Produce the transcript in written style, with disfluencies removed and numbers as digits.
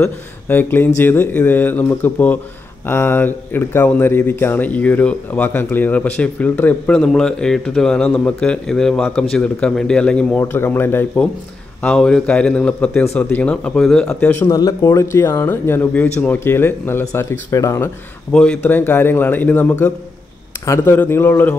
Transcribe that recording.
Clean ചെയ്ത് ഇത് നമുക്കിപ്പോൾ എടുക്കാവുന്ന രീതിക്കാണ് ഈ ഒരു വാക്കം ക്ലീനർ. പക്ഷേ ഫിൽട്ടർ എപ്പോഴും നമ്മൾ ഇട്ടിട്ട് വേണം നമുക്ക് ഇത് വാക്കം ചെയ്തെടുക്കാൻ വേണ്ടി, അല്ലെങ്കിൽ മോട്ടർ കംപ്ലൈന്റ് ആയിപ്പോവും. ആ ഒരു കാര്യം നിങ്ങൾ പ്രത്യേകം ശ്രദ്ധിക്കണം. അപ്പോൾ ഇത് അത്യാവശ്യം നല്ല ക്വാളിറ്റിയാണ്, ഞാൻ ഉപയോഗിച്ച് നോക്കിയാൽ നല്ല സാറ്റിസ്ഫൈഡ് ആണ്. അപ്പോൾ ഇത്രയും കാര്യങ്ങളാണ്. ഇനി നമുക്ക് അടുത്തൊരു നീളമുള്ളൊരു